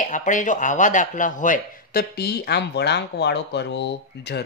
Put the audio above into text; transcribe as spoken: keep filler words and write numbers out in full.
આપણે જો આવા દાખલા હોય તો ટી આમ વળાંકવાળો કરવો જરૂરી.